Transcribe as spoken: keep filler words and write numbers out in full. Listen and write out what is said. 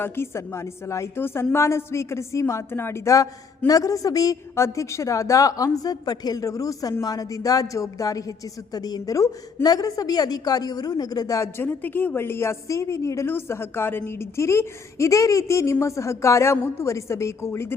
ಸನ್ಮಾನಿಸಲಾಯಿತು. ಸನ್ಮಾನ ಸ್ವೀಕರಿಸಿ ಮಾತನಾಡಿದ ನಗರಸಭೆ ಅಧ್ಯಕ್ಷರಾದ ಅಮ್ಜದ್ ಪಟೇಲ್ ರವರು, ಸನ್ಮಾನದಿಂದ ಜವಾಬ್ದಾರಿ ಹೆಚ್ಚಿಸುತ್ತದೆ ಎಂದರು. ನಗರಸಭೆ ಅಧಿಕಾರಿಯವರು ನಗರದ ಜನತೆಗೆ ಒಳ್ಳೆಯ ಸೇವೆ ನೀಡಲು ಸಹಕಾರ ನೀಡಿದ್ದೀರಿ. ಇದೇ ರೀತಿ ನಿಮ್ಮ ಸಹಕಾರ ಮುಂದುವರಿಸಬೇಕು. ಉಳಿದಿರುವ.